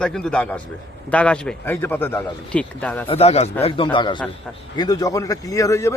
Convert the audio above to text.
কিন্তু দাগ আসবে। দাগ আসবে। এই যে পাতায় দাগ আসবে। ঠিক, দাগ আসবে। দাগ আসবে, একদম দাগ আসবে। কিন্তু যখন এটা ক্লিয়ার হয়ে যাবে।